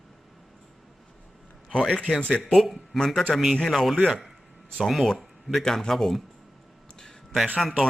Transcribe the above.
พอ extend เสร็จปุ๊บ มันก็จะมีให้เราเลือก 2 โหมดด้วยกันครับผม แต่ขั้นตอน